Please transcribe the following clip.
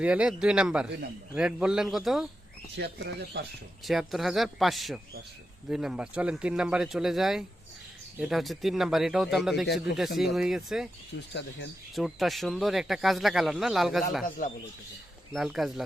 সিরিয়ালের 2 number. 2 number. Rate বললেন কত? 76,500। 76,500। 500। 2 নাম্বার। চলেন 3 নাম্বারে চলে যাই। এটা হচ্ছে 3 নাম্বার। এটাও তো আমরা দেখছি দুইটা সিং হয়ে গেছে। চুজটা দেখেন। চোটটা সুন্দর, একটা কাজলা কালার না লাল কাজলা? কাজলা বলে এটাকে। লাল কাজলা।